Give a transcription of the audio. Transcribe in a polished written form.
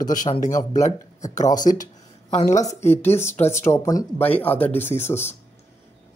To the shunting of blood across it unless it is stretched open by other diseases.